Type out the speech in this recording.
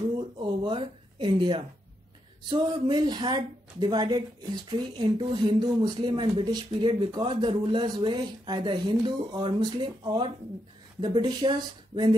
Rule over India. So Mill had divided history into Hindu, Muslim and British period because the rulers were either Hindu or Muslim, or the Britishers when they